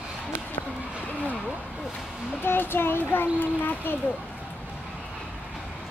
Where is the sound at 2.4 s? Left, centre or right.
Left.